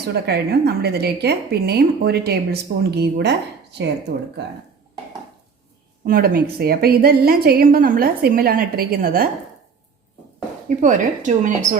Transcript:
കൂടെ കഴിഞ്ഞു. നമ്മളിതിലേക്ക് പിന്നെയും 1 ടേബിൾ സ്പൂൺ ഗീ കൂടെ ചേർത്ത് കൊടുക്കുകയാണ്. ഒന്നുകൂടെ മിക്സ് ചെയ്യുക. അപ്പോൾ ഇതെല്ലാം ചെയ്യുമ്പോൾ നമ്മൾ സിമ്മിലാണ് ഇട്ടിരിക്കുന്നത്. ഇപ്പോൾ ഒരു 2 മിനിറ്റ്സ്.